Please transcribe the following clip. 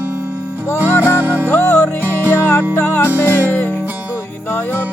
পরাণ ধরিয়া টানে দুই নয়ন।